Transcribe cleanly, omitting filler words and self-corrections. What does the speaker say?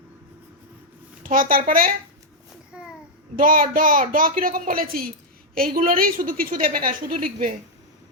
ঠ, তারপরে ড। ড, ড কিরকম বলেছি? এইগুলোরই শুধু কিছু দেবে না, শুধু লিখবে।